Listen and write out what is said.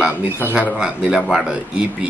നിസ്സഹകരണ നിലപാട് ഇ.പി.